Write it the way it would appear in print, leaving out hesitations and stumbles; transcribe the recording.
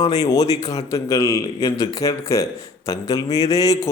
ஓதி காட்டுங்கள் என்று கேட்க தங்கள் மீதே.